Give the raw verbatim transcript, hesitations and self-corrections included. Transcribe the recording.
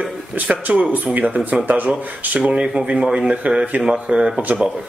Świadczyły usługi na tym cmentarzu, szczególnie jak mówimy o innych firmach pogrzebowych.